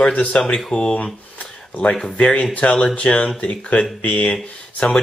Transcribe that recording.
Swords is somebody who, like, very intelligent. It could be somebody